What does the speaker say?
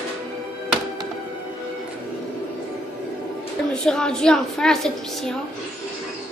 Je me suis rendu enfin à cette mission.